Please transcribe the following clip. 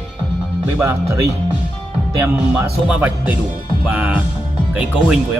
B3 3, tem mã số mã vạch đầy đủ và cái cấu hình của em.